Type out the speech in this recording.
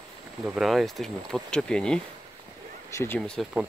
Dobra, jesteśmy podczepieni. Siedzimy sobie w